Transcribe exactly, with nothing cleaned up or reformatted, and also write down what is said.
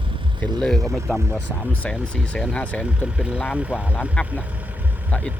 เทรลเลอร์ก็ไม่ต่ำกว่าสามแสนสี่แสนห้าแสนจนเป็นล้านกว่าล้าน up นะ ถ้าอิ